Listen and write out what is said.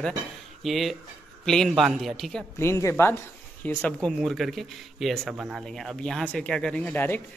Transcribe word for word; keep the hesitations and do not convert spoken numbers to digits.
ये प्लेन बांध दिया, ठीक है। प्लेन के बाद ये सबको मोड़ करके ये ऐसा बना लेंगे। अब यहाँ से क्या करेंगे, डायरेक्ट।